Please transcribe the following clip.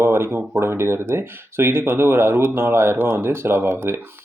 வரைக்கும் போட வேண்டியது வருது. ஸோ இதுக்கு வந்து ஒரு 64,000 ரூபா வந்து செலவாகுது.